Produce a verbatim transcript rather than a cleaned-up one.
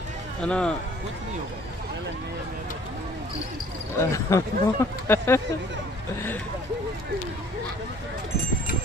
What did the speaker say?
है ना। कुछ नहीं होगा।